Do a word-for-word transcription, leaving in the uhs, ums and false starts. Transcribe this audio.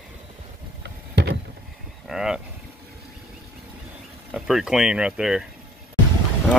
All right, that's pretty clean right there. All